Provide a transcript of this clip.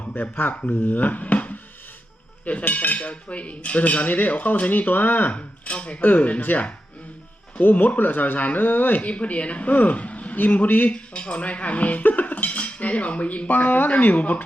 แบบภาคเหนือ เดี๋ยวฉันจะเอาถ้วยเอง เออสารนี่เด้เอาเข้าใส่นี่ตัว เข้าไป เออเสีย อืม โอ้หมดไปละสารเอ้ย อิ่มพอดีนะ เอออิ่มพอดี ของเขาหน่อยค่ะเมย์เนี่ยจะของมาอิ่ม ป้าดอันนี้บ่